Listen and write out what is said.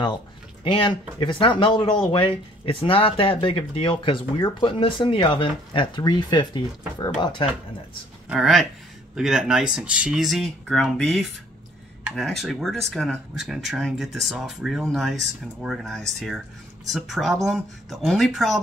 Melt. And if it's not melted all the way, it's not that big of a deal because we're putting this in the oven at 350 for about 10 minutes. All right, look at that nice and cheesy ground beef. And actually, we're just gonna try and get this off real nice and organized here. It's a problem. The only problem.